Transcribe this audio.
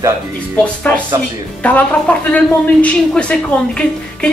Di spostarsi dall'altra parte del mondo in 5 secondi, che